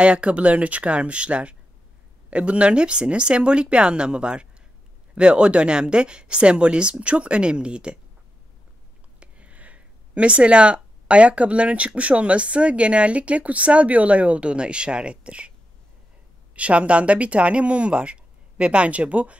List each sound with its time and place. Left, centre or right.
0.0 s a woman's voice: right
9.2 s speech: right
16.5 s speech: right